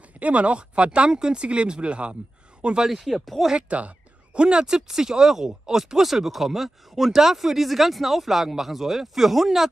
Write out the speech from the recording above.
Immer noch verdammt günstige Lebensmittel haben. Und weil ich hier pro Hektar 170 Euro aus Brüssel bekomme und dafür diese ganzen Auflagen machen soll, für 100.